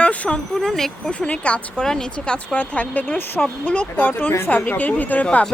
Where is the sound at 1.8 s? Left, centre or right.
Centre.